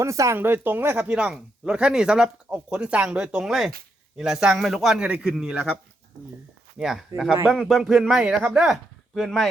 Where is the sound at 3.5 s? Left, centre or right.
Centre.